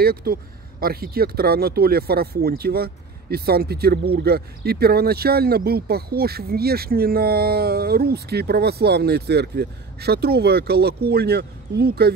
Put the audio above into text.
Проекту архитектора Анатолия Фарафонтьева из Санкт-Петербурга и первоначально был похож внешне на русские православные церкви. Шатровая колокольня, луковица.